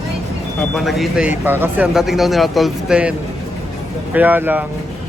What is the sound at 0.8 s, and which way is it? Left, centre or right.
Speech, centre.